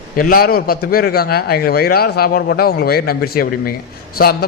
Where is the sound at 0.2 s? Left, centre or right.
Left.